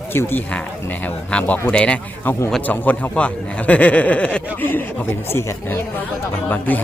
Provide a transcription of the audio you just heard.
คิวที่5นะครับผมห้ามบอกผู้ใดนะเฮาหูกันสองคนเฮาพ่อนะครับ เฮาเป็นซี่กันนะบางที่